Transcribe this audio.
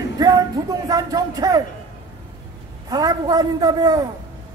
실패한 부동산 정책 바보가 아닌다며.